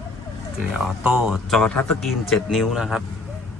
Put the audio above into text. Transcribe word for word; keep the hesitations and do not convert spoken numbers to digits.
เกียร์ออโต้จอ touch screen เจ็ด นิ้วนะครับ